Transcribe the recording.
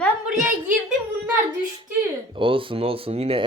Ben buraya girdim, bunlar düştü. Olsun olsun, yine.